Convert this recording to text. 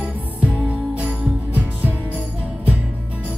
Such a waste.